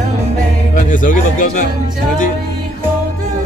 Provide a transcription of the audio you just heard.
那你手机录音啦，我知。